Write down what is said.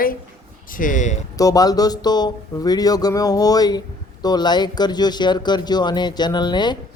છે. તો બાલ દોસ્તો, વિડીયો ગમ્યો હોય તો લાઈક કરજો, શેર કરજો અને ચેનલને.